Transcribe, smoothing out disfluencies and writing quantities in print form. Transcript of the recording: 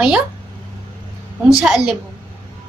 مية ومش هقلبهم.